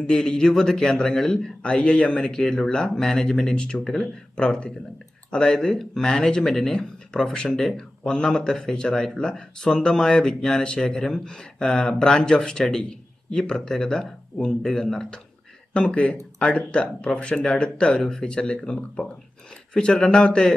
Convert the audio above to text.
ഇന്ത്യയിൽ 20 കേന്ദ്രങ്ങളിൽ IIMന് കീഴിലുള്ള മാനേജ്മെൻറ്റ് ഇൻസ്റ്റിറ്റ്യൂട്ടുകൾ പ്രവർത്തിക്കുന്നുണ്ട്. അതായത് മാനേജ്മെൻറ്റിന് പ്രൊഫഷന്റെ ഒന്നാമത്തെ ഫീച്ചറായിട്ടുള്ള സ്വന്തമായ വിജ്ഞാന ശേഖരം, branch of study, ഈ പ്രത്യേകത ഉണ്ട് എന്നർത്ഥം. നമുക്ക് അടുത്ത പ്രൊഫഷന്റെ അടുത്ത ഒരു ഫീച്ചറിലേക്ക് നമുക്ക് പോകാം. ഫീച്ചർ രണ്ടാമത്തെ.